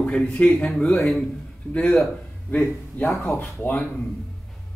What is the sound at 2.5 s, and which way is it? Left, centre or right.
Speech, left.